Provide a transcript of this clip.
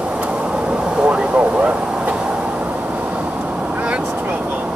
40 volt, right? No, it's 12 volt.